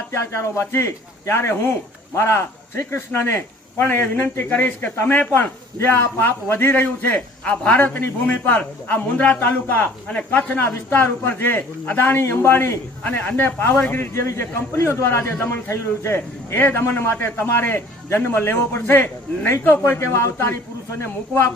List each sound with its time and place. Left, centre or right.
0.1 s a man's voice: left
20.0 s a man's voice: left